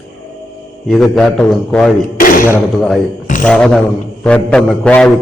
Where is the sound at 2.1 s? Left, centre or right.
Left.